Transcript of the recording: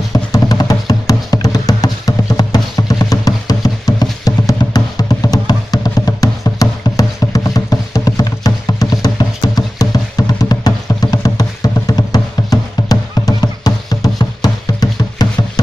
(no speech)